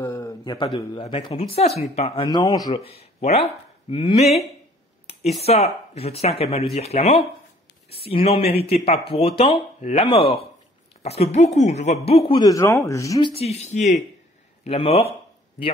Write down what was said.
Il n'y a pas à mettre en doute ça, ce n'est pas un ange, voilà. Mais, et ça, je tiens quand même à le dire clairement, il n'en méritait pas pour autant la mort. Parce que beaucoup, je vois beaucoup de gens justifier la mort, dire